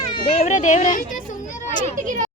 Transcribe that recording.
ದೇವ್ರೆ ದೇವ್ರೆ.